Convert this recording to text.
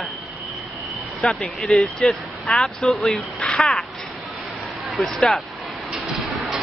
Something. It is just absolutely packed with stuff.